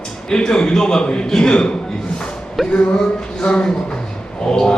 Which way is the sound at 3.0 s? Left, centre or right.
Left.